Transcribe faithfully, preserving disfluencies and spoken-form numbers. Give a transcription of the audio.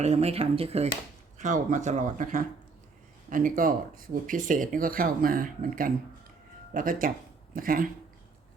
เรายังไม่ทำที่เคยเข้ามาตลอดนะคะ อันนี้ก็สูตรพิเศษนี่ก็เข้ามาเหมือนกัน แล้วก็จับนะคะ